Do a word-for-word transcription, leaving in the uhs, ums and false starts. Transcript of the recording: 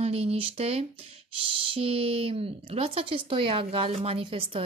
În liniște și luați acest toiag al manifestării.